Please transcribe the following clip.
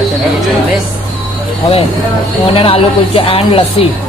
হবে onion aloo kulcha and lassi.